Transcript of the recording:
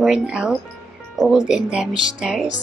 Worn out, old and damaged tires.